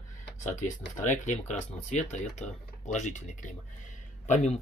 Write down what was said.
Соответственно, вторая клемма красного цвета — это положительная клемма. Помимо